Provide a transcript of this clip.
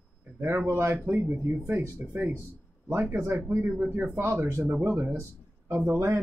And there will I plead with you face to face, like as I pleaded with your fathers in the wilderness of the land.